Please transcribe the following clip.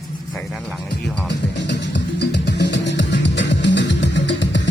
ใส่ด้านหลังให้พี่หอมเลย